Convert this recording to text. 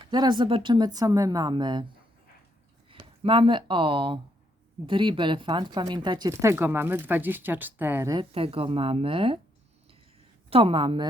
Zaraz zobaczymy, co my mamy. Mamy o Dribble Fund, pamiętacie, tego mamy 24, tego mamy. To mamy.